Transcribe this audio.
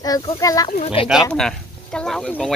Ừ, có cá lóc nữa kìa. Cá lóc nè. Cá lóc. Con.